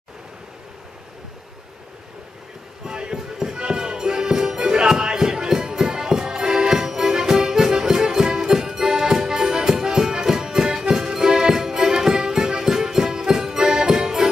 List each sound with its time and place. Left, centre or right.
2.8 s music: centre